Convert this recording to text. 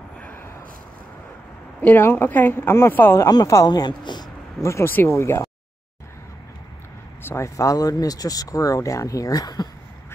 You know, okay, I'm gonna follow him. We're just gonna see where we go. So I followed Mr. Squirrel down here.